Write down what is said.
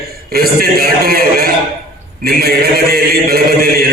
ರಸ್ತೆ ದಾಟುವಾಗ ನಿಮ್ಮ ಎಡಬದಿಯಲ್ಲಿ, ಬಲಬದಿಯಲ್ಲಿ.